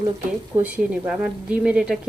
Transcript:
গুলোকে কষিয়ে নেব। আমার ডিমের এটা।